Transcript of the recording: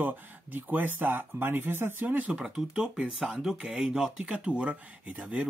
Di questa manifestazione, soprattutto pensando che è in ottica tour e davvero.